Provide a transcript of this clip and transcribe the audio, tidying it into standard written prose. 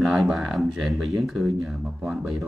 ចម្លើយបាទ MGN របស់យើងឃើញ1300។